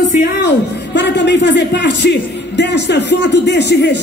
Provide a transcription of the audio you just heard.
Social, para também fazer parte desta foto, deste registro.